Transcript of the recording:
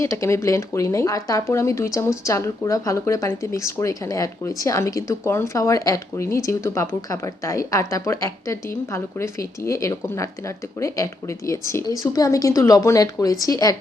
এটাকে আমি ব্লেন্ড করি নাই। আর তারপর আমি 2 চামচ চালের গুঁড়া ভালো করে পানিতে মিক্স করে এখানে অ্যাড করেছি। আমি কিন্তু কর্নফ্লাওয়ার অ্যাড করিনি, যেহেতু বাবুর খাবার তাই। আর তারপর একটা ডিম ভালো করে ফেটিয়ে এরকম নাড়তে নাড়তে করে অ্যাড করে দিয়েছি। এই স্যুপে আমি কিন্তু লবণ অ্যাড করেছি।